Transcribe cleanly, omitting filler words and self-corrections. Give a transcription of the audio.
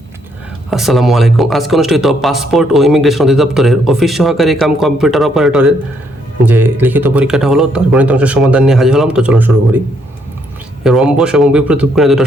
আসসালামু আলাইকুম। আজকে অনুষ্ঠিত পাসপোর্ট ও ইমিগ্রেশন অধিদপ্তরের অফিস সহকারী কাম কম্পিউটার অপারেটরের যে লিখিত পরীক্ষাটা হলো তার গণিত অংশের সমাধান নিয়ে হাজির হলাম। তো চলুন শুরু করি। রম্বস এবং বিপরীত কোণের দুটো।